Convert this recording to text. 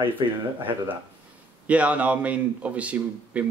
How are you feeling ahead of that? Yeah, I know. I mean, obviously we've been